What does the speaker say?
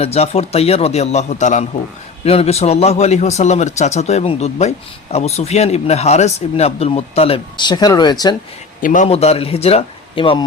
জাফর তাইয়ার রাদিয়াল্লাহু তাআলা আনহু। প্রিয় নবী সাল্লাল্লাহু আলাইহি ওয়াসাল্লামের চাচাতো এবং দুধভাই আবু সুফিয়ান ইবনে হারেস ইবনে আব্দুল মুত্তালেব। সেখানে রয়েছেন ইমাম ও দারুল হিজরা ইমাম।